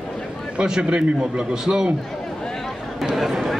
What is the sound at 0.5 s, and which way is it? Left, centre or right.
A man's voice, right.